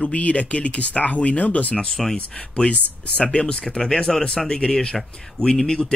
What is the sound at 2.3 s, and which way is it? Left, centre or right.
Speech, left.